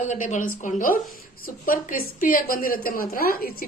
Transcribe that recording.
ಆಲೂಗಡ್ಡೆ ಬಳಸ್ಕೊಂಡು ಸೂಪರ್ ಕ್ರಿಸ್ಪಿಯಾಗಿ ಬಂದಿರುತ್ತೆ ಮಾತ್ರ. ಈ.